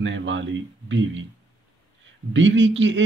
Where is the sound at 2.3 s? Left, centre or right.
Right.